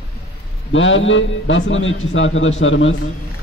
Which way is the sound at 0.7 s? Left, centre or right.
Left.